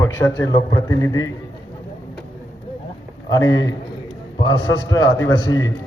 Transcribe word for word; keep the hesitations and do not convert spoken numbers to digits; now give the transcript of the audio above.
पक्षाचे लोकप्रतिनिधी आणि पासष्ट आदिवासी.